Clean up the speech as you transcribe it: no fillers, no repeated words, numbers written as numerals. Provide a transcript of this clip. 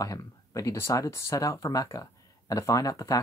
Him, but he decided to set out for Mecca and to find out the fact.